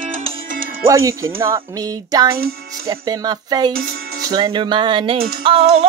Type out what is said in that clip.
Well, you can knock me down, step in my face, slander my name all